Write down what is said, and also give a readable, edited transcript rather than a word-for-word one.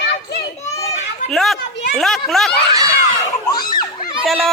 Lock lock lock. ચલો.